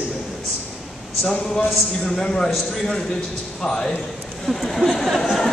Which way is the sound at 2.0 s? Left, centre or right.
Centre.